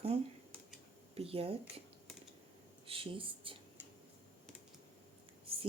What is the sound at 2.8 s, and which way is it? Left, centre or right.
Speech, right.